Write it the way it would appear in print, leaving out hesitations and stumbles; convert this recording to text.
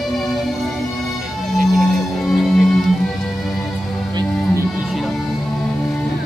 你去了。